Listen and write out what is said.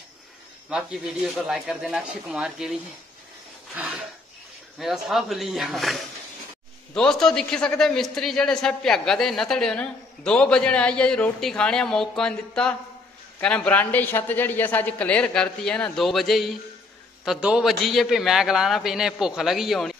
बाकी वीडियो को लाइक कर देना अक्षय कुमार के लिए। मेरा साह फुल्ली गेआ। दोस्तो, दिक्खी सकदे मिस्त्री जेह्ड़े सै भ्यागा दे नथड़े न, 2 बजे ने आइयै रोटी खाने दा मौका निं दित्ता। कन्नै बरांडे दी छत्त जेह्ड़ी ऐ, अज्ज क्लियर करती ऐ ना 2 बजे ही। तां 2 बजी गे, फ्ही मैं गलाना भई इ'नें भुक्ख लगी होनी।